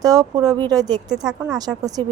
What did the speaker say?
তো পুরো ভিডিও দেখতে থাকুন, আশা করছি।